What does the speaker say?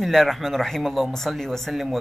الله الرحمن الرحيم، اللهم صل وسلم.